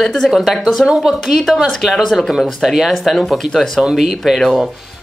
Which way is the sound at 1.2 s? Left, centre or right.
Centre.